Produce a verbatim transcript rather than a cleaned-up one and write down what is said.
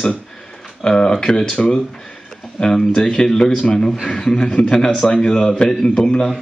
Øh, og køre i toget. Um, det er ikke helt lykkedes mig endnu, men den her sang hedder Welten Bumler.